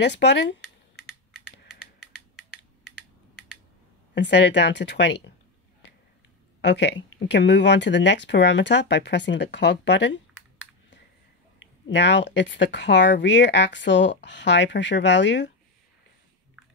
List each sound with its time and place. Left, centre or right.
0.0 s speech: left
4.1 s speech: left
6.6 s speech: left
11.9 s speech: left